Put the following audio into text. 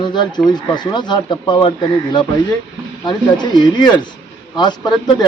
2024पासूनच हा टप्पावार त्यांनी दिला पाहिजे आणि त्याचे एरियर्स आजपर्यंत.